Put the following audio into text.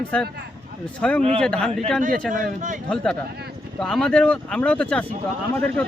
সাহেব স্বয়ং নিজে ধান রিটার্ন দিয়েছেন ধলতাটা। তো আমরাও তো চাষি, তো আমাদেরকেও।